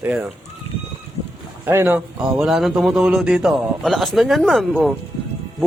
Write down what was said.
Ayan, oh. Ayun, oh. Oh, wala nang tumutulo dito. Oh. Kalakas na niyan, ma'am. Oh.